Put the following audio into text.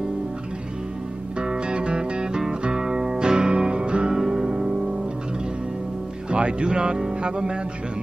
I do not have a mansion.